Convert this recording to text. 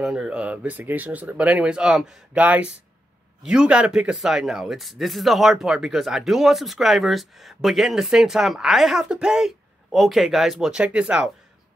Under investigation or something. But anyways, guys, you got to pick a side now. This is the hard part because I do want subscribers, but yet in the same time, I have to pay. Okay, guys, well, check this out.